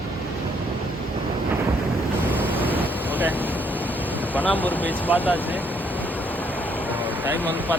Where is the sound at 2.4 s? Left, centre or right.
Centre.